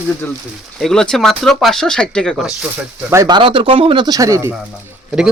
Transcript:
এগুলো হচ্ছে মাত্র 560 টাকা করে। 560 টাকা। ভাই 12 হাতের কম হবে না তো শাড়ি এটি? না, না, না। এটা।